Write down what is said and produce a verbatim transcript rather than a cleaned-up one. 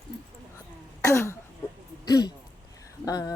เอ่อ